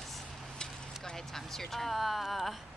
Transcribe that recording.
Go ahead, Tom. It's your turn.